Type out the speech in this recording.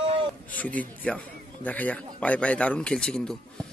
সুজিত দা, দেখা যাক, পায়ে পায়ে দারুণ খেলছে কিন্তু।